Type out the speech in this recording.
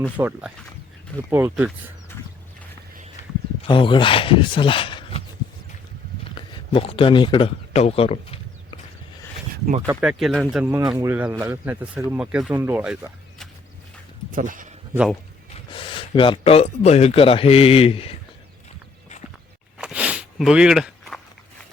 म्हणून सोडलाय, तर पळतोयच. अवघड आहे. चला, बघतोय आणि इकडं टव करून मका पॅक केल्यानंतर मग आंघोळी घालायला लागत नाही तर सगळं मक्यातून डोळायचा. चला जाऊ. गारट भयंकर आहे. बघ इकडं.